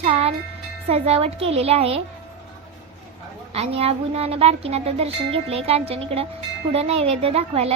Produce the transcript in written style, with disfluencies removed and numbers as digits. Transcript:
छान सजावट केलेली आहे. आणि आबून आणि बारकीनं आता दर्शन घेतले. कांचन इकडं पुढं नैवेद्य दाखवायला.